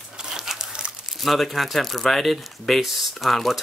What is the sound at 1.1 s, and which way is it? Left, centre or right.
Speech, centre.